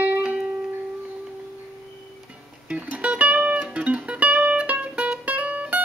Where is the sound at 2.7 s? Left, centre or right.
Right.